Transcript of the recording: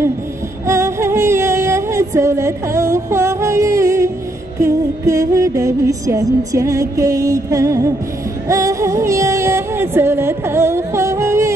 哎呀呀，走了桃花运，个个都想嫁给他。哎呀呀，走了桃花运。